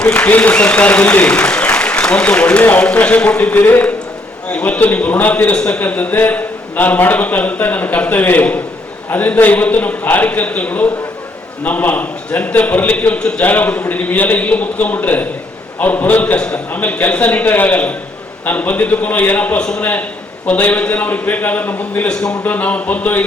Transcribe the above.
ಕೇಂದ್ರ ಸರ್ಕಾರದಲ್ಲಿ ಒಂದು ಒಳ್ಳೆಯ ಅವಕಾಶ ಕೊಟ್ಟಿದ್ದೀರಿ. ಇವತ್ತು ನಿಮ್ಮ ಋಣ ತೀರಿಸ್ತಕ್ಕಂಥದ್ದೇ ನಾನು ಮಾಡಬೇಕಾದಂಥ ನನ್ನ ಕರ್ತವ್ಯ ಇದು. ಅದರಿಂದ ಇವತ್ತು ನಮ್ಮ ಕಾರ್ಯಕರ್ತರುಗಳು, ನಮ್ಮ ಜನತೆ ಬರಲಿಕ್ಕೆ ಒಂಚೂರು ಜಾಗ ಬಿಟ್ಬಿಡಿ. ನೀವು ಎಲ್ಲ ಇಲ್ಲಿ ಮುತ್ಕೊಂಡ್ಬಿಟ್ರೆ ಅವ್ರು ಬರೋದು ಕಷ್ಟ, ಆಮೇಲೆ ಕೆಲಸ ನೀಟಾಗಿ ಆಗಲ್ಲ. ನಾನು ಬಂದಿದ್ದಕ್ಕೂ ಏನಪ್ಪ ಸುಮ್ಮನೆ ಒಂದು 50 ಜನ ಅವ್ರಿಗೆ ಬೇಕಾದ್ರೆ ಮುಂದೆ ನಿಲ್ಲಿಸ್ಕೊಂಡ್ಬಿಟ್ಟು ನಾವು ಬಂದು.